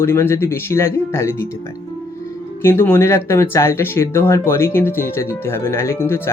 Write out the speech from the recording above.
পরিমাণ যদি বেশি লাগে তাহলে দিতে পারে, কিন্তু মনে রাখতে হবে চালটা সেদ্ধ হওয়ার পরেই কিন্তু চিনিটা দিতে হবে, নাহলে কিন্তু চাল।